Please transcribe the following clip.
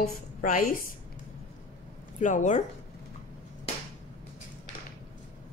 Of rice flour.